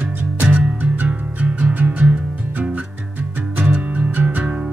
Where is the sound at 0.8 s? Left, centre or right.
Right.